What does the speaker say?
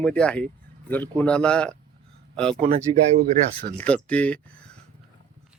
मध्ये आहे. जर कुणाला कुणाची गाय वगैरे असेल तर ते.